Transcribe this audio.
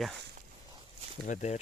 Веде.